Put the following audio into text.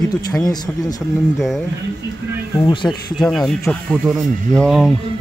여기도 장이 서긴 섰는데 오색 시장 안쪽 보도는 영.